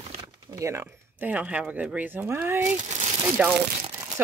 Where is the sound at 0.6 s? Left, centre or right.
Right.